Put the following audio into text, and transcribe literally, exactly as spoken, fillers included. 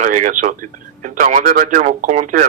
হয়ে গেছে অতীতে। কিন্তু আমাদের রাজ্যের মুখ্যমন্ত্রী।